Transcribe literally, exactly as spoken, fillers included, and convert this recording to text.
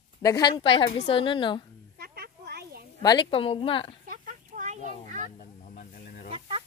Daghan pa harbisono no. Saka ko ayan. Balik pa mugma. Saka ko ayan. Human human na ro. Saka.